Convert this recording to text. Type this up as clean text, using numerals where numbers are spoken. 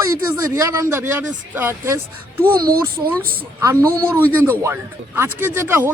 It is the rare and the rarest case. Two more souls are no more within the world. আজকে যেটা হলো।